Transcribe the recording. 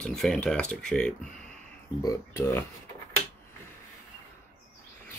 It's in fantastic shape, but.